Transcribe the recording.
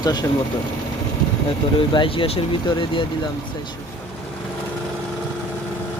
50-এর মতো। তারপরে ওই 22 গ্যাসের ভিতরে দিয়ে দিলাম 400।